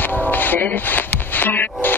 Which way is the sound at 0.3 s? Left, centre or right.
Left.